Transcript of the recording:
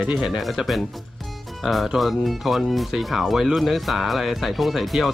ที่เห็นเนี่ยก็จะเป็น โทนสีขาววัยรุ่นนักศึกษาอะไรใส่ท่องใส่เที่ยว